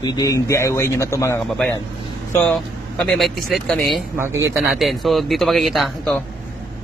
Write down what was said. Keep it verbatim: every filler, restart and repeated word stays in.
Pwedeng D I Y nyo na to mga kababayan. So, kami may test light kami, makikita natin. So, dito makikita, ito.